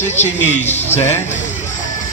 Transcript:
Trzecie miejsce.